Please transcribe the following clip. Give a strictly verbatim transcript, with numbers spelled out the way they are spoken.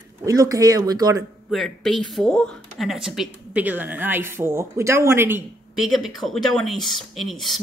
We look here, we got it, we're at B four, and that's a bit bigger than an A four. We don't want any bigger because we don't want any, any